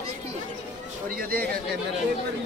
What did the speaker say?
और ये देख कैमरा।